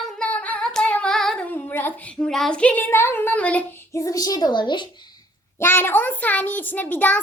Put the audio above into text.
Atlayamadım Murat. Murat gelin böyle hızlı bir şey de olabilir. Yani 10 saniye içinde bir dans.